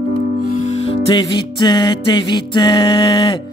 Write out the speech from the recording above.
T'éviter, t'éviter.